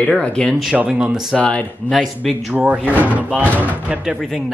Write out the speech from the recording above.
Again, shelving on the side, nice big drawer here on the bottom. Kept everything